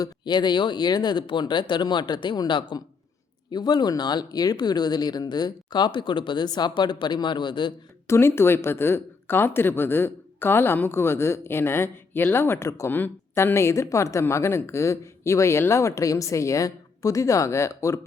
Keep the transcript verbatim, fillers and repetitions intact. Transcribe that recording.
எதையோ இழந்தது போன்ற தடுமாற்றத்தை உண்டாக்கும். இவ்வளவு நாள் எழுப்பி விடுவதிலிருந்து காப்பி கொடுப்பது, சாப்பாடு பரிமாறுவது, துணி துவைப்பது, காத்திருப்பது, கால் அமுக்குவது என எல்லாவற்றுக்கும் தன்னை எதிர்பார்த்த மகனுக்கு இவை எல்லாவற்றையும் செய்ய புதிதாக ஒரு.